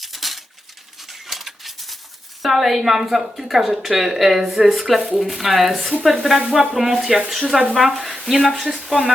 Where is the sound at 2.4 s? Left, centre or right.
Centre.